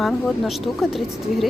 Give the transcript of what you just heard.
Манго одна штука 32 гривні.